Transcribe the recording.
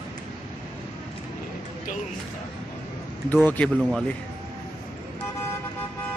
दो केबलों वाले।